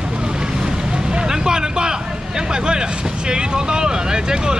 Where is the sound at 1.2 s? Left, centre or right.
Right.